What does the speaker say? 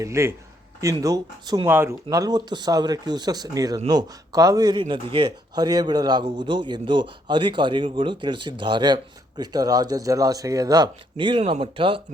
ಇಂದು ಸುಮಾರು 40,000 ಕ್ಯೂಸೆಕ್ಸ್ ನೀರನ್ನು ಕಾವೇರಿ ನದಿಗೆ ಹರಿಯಬಿಡಲಾಗುವುದು ಎಂದು ಅಧಿಕಾರಿಗಳು ತಿಳಿಸಿದ್ದಾರೆ. ಕೃಷ್ಣರಾಜ ಜಲಾಶಯದ ನೀರಿನ ಮಟ್ಟ.